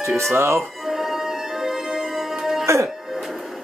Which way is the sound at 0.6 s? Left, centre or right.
Centre.